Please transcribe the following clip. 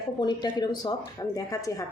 পনিরটা কীরকম সফট, আমি দেখাচ্ছি হাতে।